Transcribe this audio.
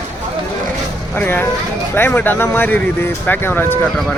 பாருங்க, கிளைமேட் அந்த மாதிரி இருக்குது. பேக் கேமரா வச்சு காட்டுறேன் பாருங்க.